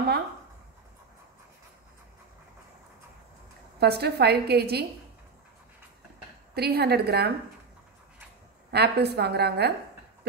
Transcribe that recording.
First 5 kg 300 gram apples வாங்குறாங்க.